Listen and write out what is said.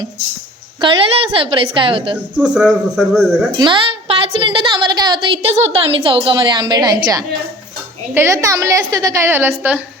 कळलं ना सरप्राईज काय होतं? तू सरप्राईज आहे का? मग 5 मिनिटं थांबायला काय होतं? इथेच होतो आम्ही चौकामध्ये आंबेठांच्या. त्याच्यात थांबले असते तर काय झालं असतं?